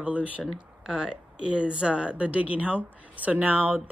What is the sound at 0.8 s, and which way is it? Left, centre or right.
Speech, centre.